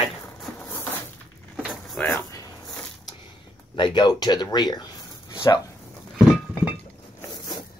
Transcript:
Well, they go to the rear. So,